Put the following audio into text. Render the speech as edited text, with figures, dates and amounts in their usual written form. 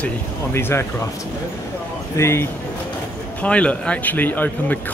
On these aircraft. The pilot actually opened the